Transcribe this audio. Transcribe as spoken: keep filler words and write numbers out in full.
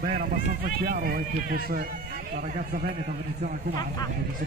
Beh, era abbastanza chiaro eh, che fosse la ragazza veneta veneziana al comando.